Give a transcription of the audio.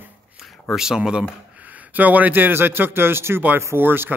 Or some of them. So what I did is I took those 2x4s, cut